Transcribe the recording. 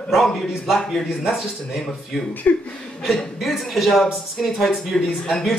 Brown beardies, black beardies, and that's just to name a few. Beards and hijabs, skinny tights, beardies, and beards.